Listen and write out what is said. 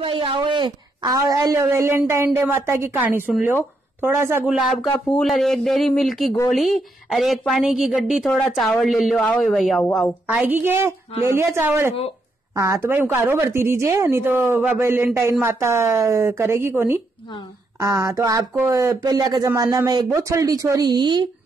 भाई आओ ए, आओ, लो वैलेंटाइन डे माता की कहानी सुन लो। थोड़ा सा गुलाब का फूल और एक डेयरी मिल्क की गोली और एक पानी की गड्डी, थोड़ा चावल ले लो। आओ ए भाई, आओ, आओ। आएगी के? हाँ। ले लिया चावल? हाँ, तो भाई हुंकारो भरती रहीजे, नहीं तो वैलेंटाइन माता करेगी कोनी। हाँ। हाँ, तो आपको पहले के जमाना में एक बहुत छलड़ी छोरी ही।